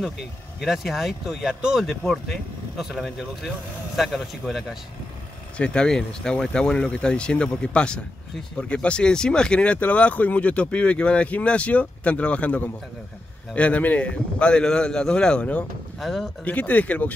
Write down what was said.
Que gracias a esto y a todo el deporte, no solamente el boxeo, saca a los chicos de la calle. Sí, está bien, está bueno lo que estás diciendo porque pasa. Sí, porque pasa y encima genera trabajo y muchos de estos pibes que van al gimnasio están trabajando con vos. Están trabajando, también va de los dos lados, ¿no? ¿Y qué te deja el boxeo?